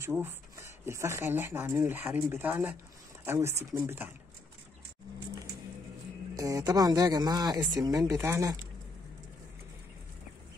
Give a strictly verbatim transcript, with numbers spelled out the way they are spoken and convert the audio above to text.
نشوف الفخ اللي إحنا عاملينه للحريم بتاعنا أو السمان بتاعنا. آه طبعا ده يا جماعة السمان بتاعنا.